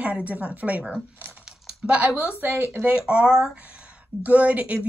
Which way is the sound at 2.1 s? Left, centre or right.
Right.